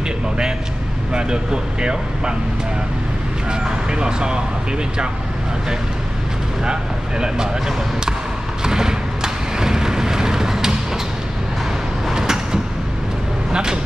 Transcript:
Điện màu đen và được cuộn kéo bằng cái lò xo ở phía bên trong. Ok. Đó, để lại mở ra cho mọi người. Nắp thùng.